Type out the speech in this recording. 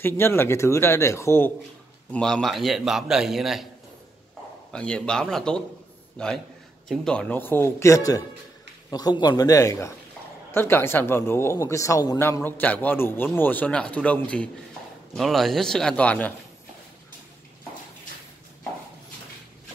Thích nhất là cái thứ đã để khô mà mạng nhện bám đầy như này. Mạng nhện bám là tốt. Đấy, chứng tỏ nó khô kiệt rồi, nó không còn vấn đề gì cả. Tất cả những sản phẩm đồ gỗ một cái sau một năm nó trải qua đủ 4 mùa xuân hạ thu đông thì nó là hết sức an toàn rồi.